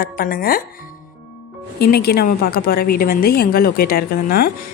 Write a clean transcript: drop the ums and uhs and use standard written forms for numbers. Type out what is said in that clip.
பண்ணுங்கள். இன்றைக்கி நம்ம பார்க்க போகிற வீடு வந்து எங்கே லொக்கேட்டாக இருக்குதுன்னா,